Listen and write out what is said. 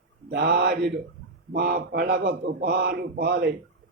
దారిలో మా పడవ తుఫాను పాలై.